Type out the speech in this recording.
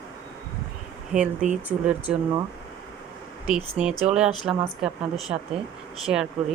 Healthy চুলের জন্য tips নিয়ে চলে আসলাম আজকে আপনাদের সাথে শেয়ার করি।